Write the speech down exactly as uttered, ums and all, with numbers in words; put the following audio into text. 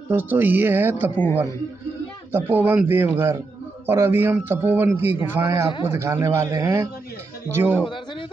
दोस्तों ये है तपोवन, तपोवन देवघर, और अभी हम तपोवन की गुफाएं आपको दिखाने वाले हैं जो।